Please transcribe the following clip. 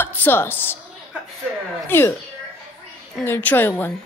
Hot sauce. Hot sauce. Yeah. I'm going to try one.